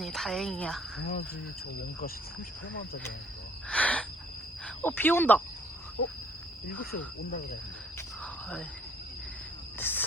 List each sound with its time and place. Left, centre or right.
0.0 s speech: centre
1.0 s cricket: left
3.7 s owl: centre
4.6 s speech: centre
7.9 s cricket: centre
9.7 s cricket: centre